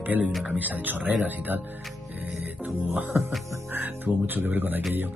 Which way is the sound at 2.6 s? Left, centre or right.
Right.